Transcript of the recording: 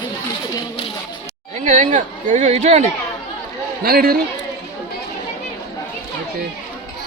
ఎంగ ఎంగ ఇటు చూడండి నాన్న, ఇటు. ఓకే.